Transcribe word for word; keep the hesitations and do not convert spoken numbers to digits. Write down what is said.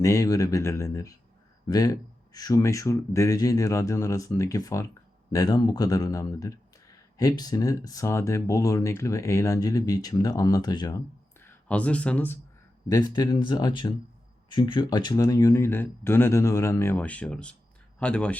Neye göre belirlenir? Ve şu meşhur derece ile radyan arasındaki fark neden bu kadar önemlidir? Hepsini sade, bol örnekli ve eğlenceli bir biçimde anlatacağım. Hazırsanız defterinizi açın. Çünkü açıların yönüyle döne döne öğrenmeye başlıyoruz. Hadi başlayalım.